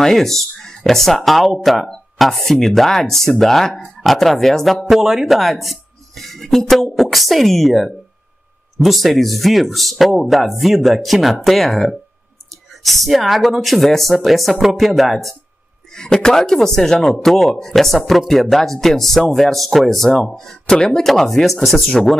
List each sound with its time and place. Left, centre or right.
0.0 s speech: centre
4.8 s speech: centre
15.9 s speech: centre